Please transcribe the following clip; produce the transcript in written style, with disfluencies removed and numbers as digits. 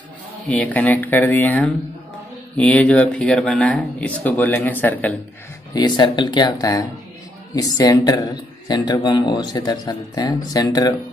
ये कनेक्ट कर दिए हम। ये जो फिगर बना है इसको बोलेंगे सर्कल। तो ये सर्कल क्या होता है, इस सेंटर को हम ओ से दर्शा देते हैं। सेंटर।